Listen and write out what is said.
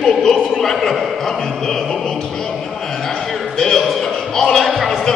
People go through life, I'm in love, I'm on cloud nine, I hear bells, all that kind of stuff.